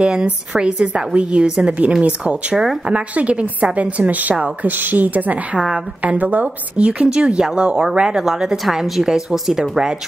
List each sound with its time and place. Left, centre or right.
0.0 s speech: centre
2.5 s speech: centre
2.9 s a woman's voice: right; by 9.9 s centre